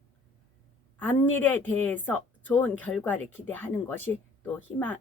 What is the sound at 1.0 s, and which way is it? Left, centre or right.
Speech, centre.